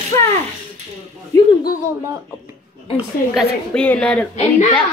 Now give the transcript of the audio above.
Fast. You can Google that up and say, guys, we another. And now.